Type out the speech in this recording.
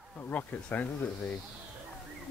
Not rocket science, is it, V?